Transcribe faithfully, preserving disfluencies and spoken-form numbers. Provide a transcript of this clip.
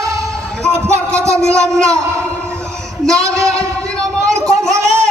আপনার কথা নিলাম না, না রে একদিন আমার কপালে।